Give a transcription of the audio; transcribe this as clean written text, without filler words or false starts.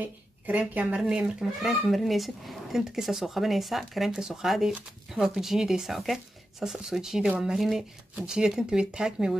Kareemkaa marinay. Marka kareemka marinaysid, tinta kiisa soo qabanaysaa, kareemka soo qaaday, waa ku jiidaysaa. Okay, saas soo jiiday, waa marinay, jiiday, tinta way taagmay.